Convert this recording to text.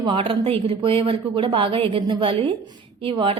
Water అంతా ఎగిరిపోయే వరకు కూడా బాగా ఎగిరనివ్వాలి. ఈ వాటర్.